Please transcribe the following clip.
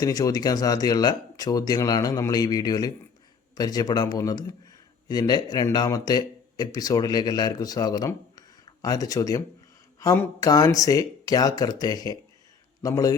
ചോദിക്കാൻ സാധ്യതയുള്ള ചോദ്യങ്ങളാണ് നമ്മൾ ഈ വീഡിയോയിൽ പരിചയപ്പെടാൻ പോകുന്നത്. ഇതിന്റെ രണ്ടാമത്തെ എപ്പിസോഡിലേക്ക് എല്ലാവർക്കും സ്വാഗതം. ആദ്യത്തെ ചോദ്യം, ഹം can say ക്യാ കർത്തേ ഹെ? നമ്മൾ